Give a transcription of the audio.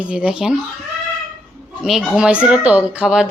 এই যে দেখেন মেয়ে ঘুমাইছিল তো, খাবার।